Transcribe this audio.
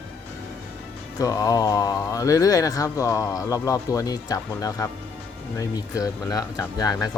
ก็เรื่อยๆนะครับก็รอบๆตัวนี้จับหมดแล้วครับ ไม่มีเกิดหมดแล้วจับยากนะ